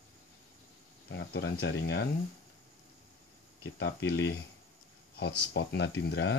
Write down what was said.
Pengaturan jaringan, kita pilih hotspot Nadindra.